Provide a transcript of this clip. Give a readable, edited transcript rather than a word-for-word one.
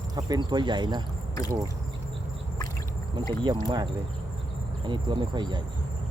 ถ้าเป็นตัวใหญ่นะ โอ้โห มันจะเยี่ยมมากเลย อันนี้ตัวไม่ค่อยใหญ่